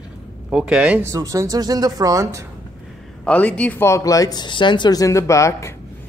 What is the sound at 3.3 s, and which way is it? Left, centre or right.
Speech, centre.